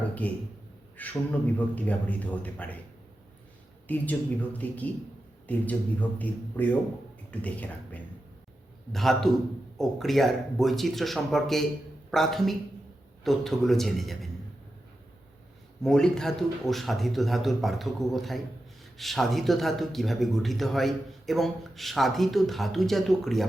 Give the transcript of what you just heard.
কারকে শূন্য বিভক্তি ব্যবহৃত হতে পারে। তির্যক বিভক্তি কি? তির্যক বিভক্তির প্রয়োগ একটু দেখে রাখবেন। ধাতু ও ক্রিয়ার বৈচিত্র্য সম্পর্কে প্রাথমিক তথ্যগুলো জেনে যাবেন। মৌলিক ধাতু ও সাধিত ধাতুর পার্থক্য কোথায়, সাধিত ধাতু কিভাবে গঠিত হয় এবং সাধিত ধাতুজাত ক্রিয়া।